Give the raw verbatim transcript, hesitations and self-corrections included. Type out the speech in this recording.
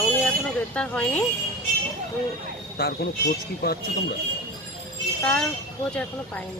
উনি এখনও গ্রেপ্তার হয়নি। উনি- তার কোনো খোঁজ কি পাচ্ছ তোমরা? তার খোঁজ এখনো পাইনি।